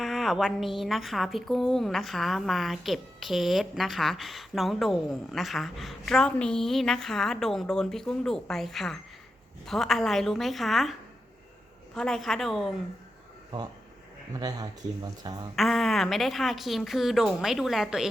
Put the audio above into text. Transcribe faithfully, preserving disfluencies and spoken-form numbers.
วันนี้นะคะพี่กุ้งนะคะมาเก็บเคสนะคะ น้องโด่งนะคะ รอบนี้นะคะโด่งโดนพี่กุ้งดุไปค่ะ เพราะอะไรรู้ไหมคะ เพราะอะไรคะโด่ง เพราะไม่ได้ทาครีมตอนเช้า อ่าไม่ได้ทาครีมคือโด่งไม่ดูแลตัวเอง